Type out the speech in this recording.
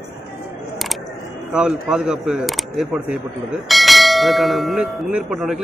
காவல் பாதுகாப்பு ஏற்பாடு செய்யப்பட்டுள்ளது. அதற்கான முன்னேற்பாடு நடவடிக்கைகள்.